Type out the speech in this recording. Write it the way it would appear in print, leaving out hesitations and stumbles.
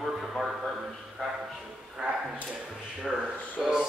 Work of art, craftsmanship. Craftsmanship for sure. So.